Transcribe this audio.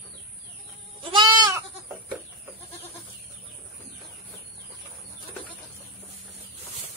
(no speech)